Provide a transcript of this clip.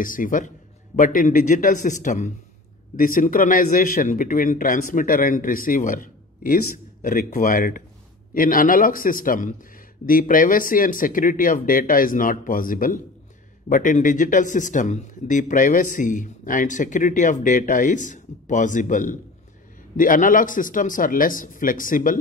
Receiver, but in digital system, the synchronization between transmitter and receiver is required. In analog system, the privacy and security of data is not possible, but in digital system, the privacy and security of data is possible. The analog systems are less flexible.